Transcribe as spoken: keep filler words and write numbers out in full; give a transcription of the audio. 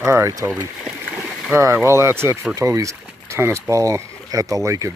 All right, Toby. All right, well, that's it for Toby's tennis ball at the lake.